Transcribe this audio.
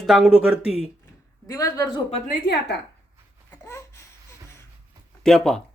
दांगडू करती. दिवसभर झोपत नाही ती आता. त्या पा.